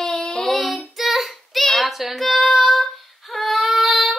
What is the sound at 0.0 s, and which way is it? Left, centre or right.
Child singing, centre.